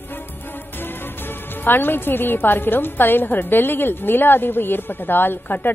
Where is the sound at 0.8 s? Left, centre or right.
Left.